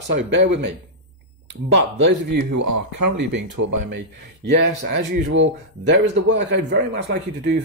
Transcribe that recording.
So bear with me. But those of you who are currently being taught by me, yes, as usual, there is the work I'd very much like you to do.